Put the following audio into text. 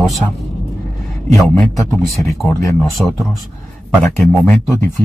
Y aumenta tu misericordia en nosotros, para que en momentos difíciles